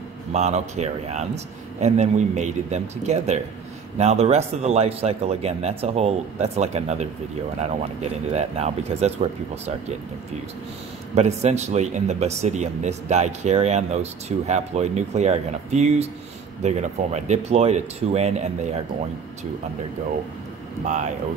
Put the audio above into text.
Monokaryons, and then we mated them together. Now the rest of the life cycle, again, that's like another video, and I don't want to get into that now because that's where people start getting confused. But essentially in the basidium, this dikaryon, those two haploid nuclei are going to fuse. They're going to form a diploid, a 2N, and they are going to undergo meiosis.